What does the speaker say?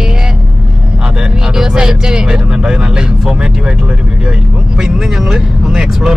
അതെ, അത് വരുന്നുണ്ട്. അത് നല്ല ഇൻഫോർമേറ്റീവ് ആയിട്ടുള്ള ഒരു വീഡിയോ ആയിരിക്കും. അപ്പൊ ഇന്ന് ഞങ്ങൾ ഒന്ന് എക്സ്പ്ലോർ